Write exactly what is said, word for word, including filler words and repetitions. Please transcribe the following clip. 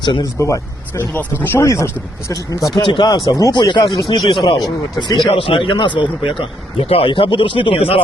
Це не збивай. Скажіть, будь ласка, Ти що лізеш тобі? Скажіть, мені Та цікаво. поцікавився. Групу, яка розслідує справу. Яка розслідує? Слідча, а я назва групи яка? Яка? Яка буде розслідувати Ні, справу?